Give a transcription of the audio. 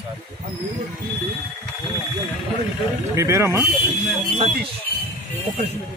మీ పేరమ్మా? సతీష్.